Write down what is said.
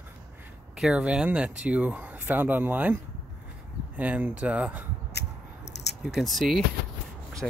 Caravan that you found online, and you can see,